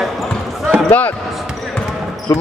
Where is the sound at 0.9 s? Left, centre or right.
Left.